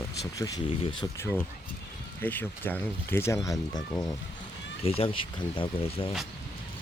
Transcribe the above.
속초시 이게 속초 해수욕장 개장한다고, 개장식 한다고 해서.